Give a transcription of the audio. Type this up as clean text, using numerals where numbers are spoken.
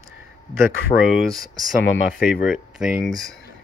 The crows, some of my favorite things.